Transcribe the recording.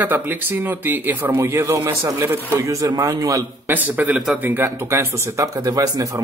Καταπλήξει είναι ότι η εφαρμογή εδώ μέσα, βλέπετε το user manual, μέσα σε 5 λεπτά το κάνεις το setup, κατεβάζεις την εφαρμογή.